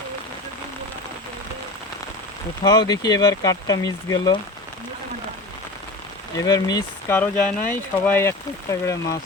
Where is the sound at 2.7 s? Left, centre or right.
Centre.